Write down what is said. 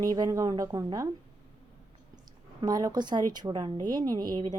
ఈవెన్గా ఉండకుండా. మరొకసారి చూడండి నేను ఏ విధంగా.